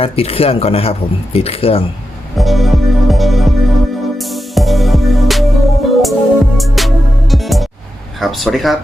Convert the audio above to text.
การปิดเครื่องก่อนนะครับผมปิดเครื่อง ครับสวัสดีครับ